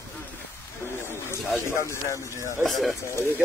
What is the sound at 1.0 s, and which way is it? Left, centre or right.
Speech, left.